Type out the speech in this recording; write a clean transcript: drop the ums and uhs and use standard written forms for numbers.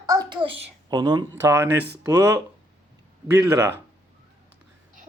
30. Onun tanesi bu 1 lira.